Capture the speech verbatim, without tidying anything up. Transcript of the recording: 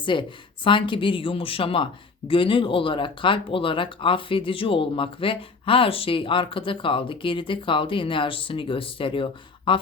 Sanki bir yumuşama, gönül olarak, kalp olarak affedici olmak ve her şey arkada kaldı, geride kaldı enerjisini gösteriyor.